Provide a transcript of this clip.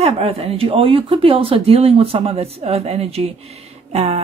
Have earth energy, or you could be also dealing with someone that's earth energy.